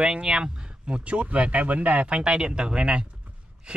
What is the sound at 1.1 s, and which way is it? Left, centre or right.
Speech, right.